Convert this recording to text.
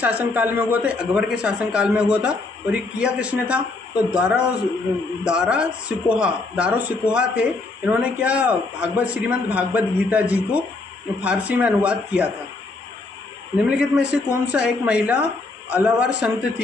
शासनकाल में हुआ था? अकबर के शासनकाल में हुआ था। और ये किया किसने था? तो दारा शिकोहा थे। इन्होंने क्या श्रीमद् भागवत गीता जी को फारसी में अनुवाद किया था। निम्नलिखित में से कौन सा एक महिला अलावार संत थी?